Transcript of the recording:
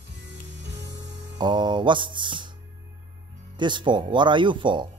What's this for? What are you for?